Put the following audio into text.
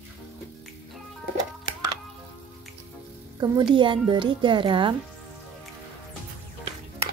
Kemudian beri garam.